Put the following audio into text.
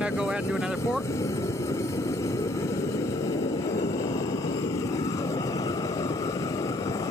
Go ahead and do another pour.